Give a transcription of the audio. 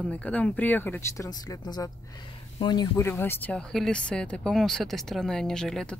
Когда мы приехали 14 лет назад, мы у них были в гостях. Или с этой. По-моему, с этой стороны они жили. Это